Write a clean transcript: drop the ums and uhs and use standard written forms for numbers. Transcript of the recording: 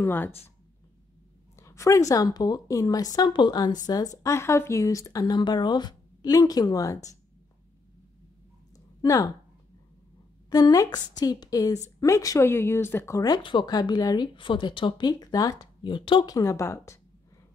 Words. For example, in my sample answers, I have used a number of linking words. Now, the next tip is make sure you use the correct vocabulary for the topic that you're talking about.